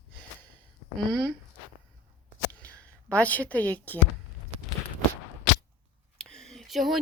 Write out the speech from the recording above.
Бачите, які? Сьогодні.